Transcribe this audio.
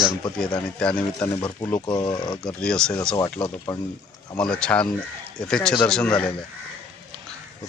गणपती आहेत आणि त्यानिमित्ताने भरपूर लोक गर्दी असेल असं वाटलं होतं, पण आम्हाला छान यथेच्छ दर्शन झालेलं आहे.